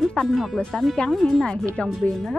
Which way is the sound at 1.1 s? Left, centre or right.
Centre.